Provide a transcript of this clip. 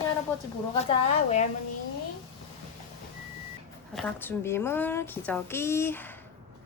할아버지 보러 가자, 외할머니. 바닥 준비물, 기저귀.